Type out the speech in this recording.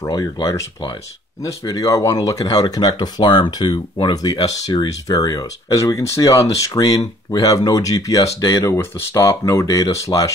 For all your glider supplies. In this video, I want to look at how to connect a FLARM to one of the S-Series Varios. As we can see on the screen, we have no GPS data with the stop no data slash